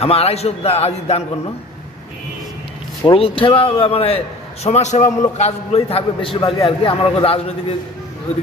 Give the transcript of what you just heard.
আমার 250 আজি দান করলো। পরবর্তী সেবা মানে সমাজসেবামূলক কাজগুলোই থাকবে বেশিরভাগই আর কি। আমরা রাজনৈতিক।